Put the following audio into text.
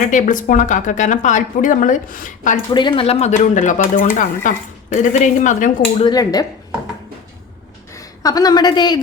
Table സ്പൂണൊക്കെ ആക്കുക. കാരണം പാൽപ്പൊടി നമ്മൾ പാൽപ്പൊടിയിൽ നല്ല മധുരം ഉണ്ടല്ലോ, അപ്പോൾ അതുകൊണ്ടാണ് കേട്ടോ. ഇതിലത്തിൽ എനിക്ക് മധുരം കൂടുതലുണ്ട്. അപ്പം നമ്മുടെ ഇത്.